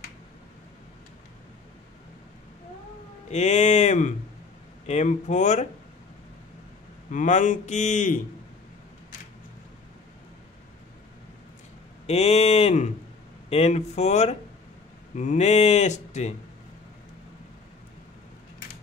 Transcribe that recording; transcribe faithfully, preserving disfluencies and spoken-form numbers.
M, M for monkey. N, N for nest.